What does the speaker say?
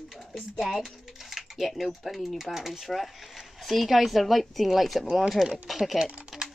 It's dead. Yeah, nope, I need new batteries for it. See, guys, the light thing lights up, but I want to try to click it.